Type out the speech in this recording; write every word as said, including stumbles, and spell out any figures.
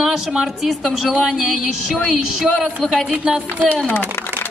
Нашим артистам желание еще и еще раз выходить на сцену.